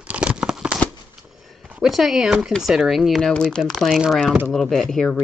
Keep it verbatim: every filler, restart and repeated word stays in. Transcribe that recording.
Which I am considering. You know, we've been playing around a little bit here.